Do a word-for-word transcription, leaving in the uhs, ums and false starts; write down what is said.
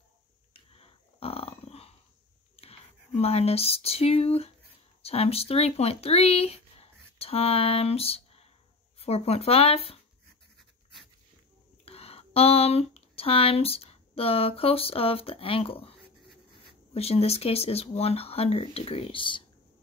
Um, minus two times three point three times four point five, um, times the cos of the angle, which in this case is one hundred degrees.